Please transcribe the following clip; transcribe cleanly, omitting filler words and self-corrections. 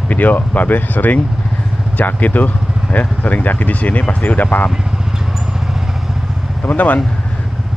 Video Babe sering jaki tuh ya, sering jaki di sini pasti udah paham. Teman-teman.